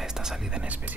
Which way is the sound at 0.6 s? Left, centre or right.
Right.